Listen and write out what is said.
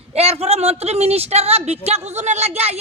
এরপরে মন্ত্রী মিনিস্টাররা ভিক্ষা খুঁজনের লাগিয়া।